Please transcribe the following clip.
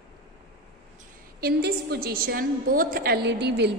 In this position, both LED will